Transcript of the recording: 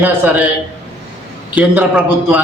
సరే కేంద్ర ప్రభుత్వాన్ని.